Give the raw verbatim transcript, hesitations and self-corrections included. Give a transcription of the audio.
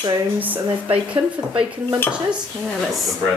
Mushrooms and there's bacon for the bacon munchers. Yeah, let's.